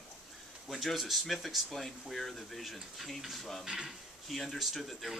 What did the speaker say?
When Joseph Smith explained where the vision came from, he understood that there